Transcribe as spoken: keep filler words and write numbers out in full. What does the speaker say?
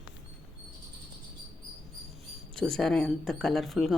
చూసారా ఎంత కలర్ఫుల్గా.